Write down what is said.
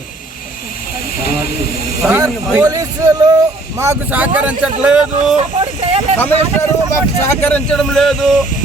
Sir, పోలీసులు మాకు సహకరించట్లేదు, commissioner మాకు సహకరించడం లేదు.